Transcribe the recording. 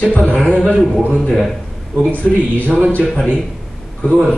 재판 안 해가지고 모르는데 엉터리 이상한 재판이 그동안.